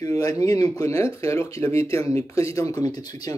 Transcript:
A nié nous connaître, et alors qu'il avait été un de mes présidents de comité de soutien.